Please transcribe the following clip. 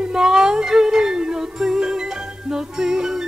المعابر نطير نطير.